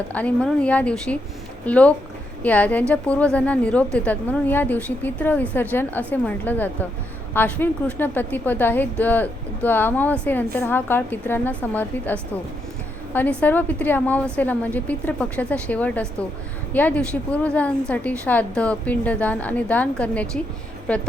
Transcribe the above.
आणि म्हणून या दिवशी लोक त्यांच्या पूर्वजांना निरोप देतात, म्हणून या दिवशी पितृविसर्जन असे म्हटलं जातं. आश्विन कृष्ण प्रतिपदा हे अमावस्येनंतर हा काळ पितरांना समर्पित असतो आणि सर्व पितरी अमावस्येला म्हणजे पितृपक्षाचा शेवट असतो. या दिवशी पूर्वजांसाठी श्राद्ध, पिंडदान आणि दान करण्याची प्रथा.